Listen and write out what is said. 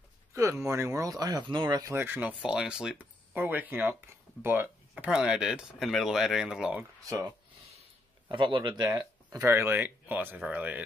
Good morning, world. I have no recollection of falling asleep or waking up, but apparently I did in the middle of editing the vlog, so I've uploaded that very late. Well, I say very late.